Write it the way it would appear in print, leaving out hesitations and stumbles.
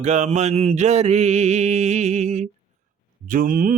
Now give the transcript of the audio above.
మంజరి. జుమ్.